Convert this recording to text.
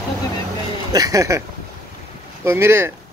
Pues mire,